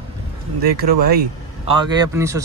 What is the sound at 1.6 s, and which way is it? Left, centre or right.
Speech, centre.